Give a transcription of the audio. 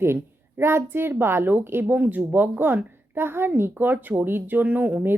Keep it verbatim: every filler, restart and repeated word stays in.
রাজ্যের বালক এবং যুবকগণ তাহার নিকট ছড়ির জন্য উমেদ।